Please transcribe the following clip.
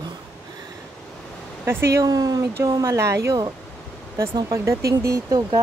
Kasi yung medyo malayo. Tapos nung pagdating dito,